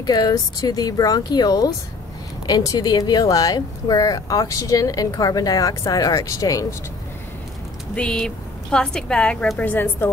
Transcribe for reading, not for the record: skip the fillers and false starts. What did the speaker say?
Goes to the bronchioles and to the alveoli, where oxygen and carbon dioxide are exchanged. The plastic bag represents the